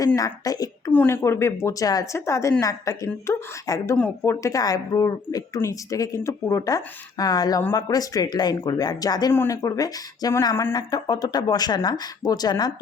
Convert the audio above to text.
নাকটা একটু মনে করবে বোচা আছে, তাদের নাকটা কিন্তু একদম ওপর থেকে আইব্রোর একটু নিচ থেকে কিন্তু পুরোটা লম্বা করে স্ট্রেট লাইন করবে। আর যাদের মনে করবে যেমন আমার নাকটা অতটা বসা না, বোচা না,